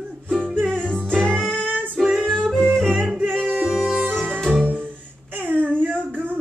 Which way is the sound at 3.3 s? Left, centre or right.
Centre.